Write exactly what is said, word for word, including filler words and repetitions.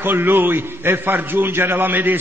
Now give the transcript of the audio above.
Con lui e far giungere la medesima.